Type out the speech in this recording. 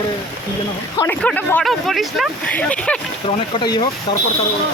কি যেন হোক। অনেক কটা বড় বলিস না। তোর অনেক কটা ইয়ে হোক, তারপর তার।